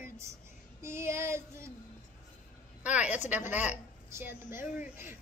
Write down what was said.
Yes. Alright, that's enough of that.